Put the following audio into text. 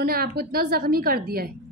उन्होंने आपको इतना ज़ख्मी कर दिया है।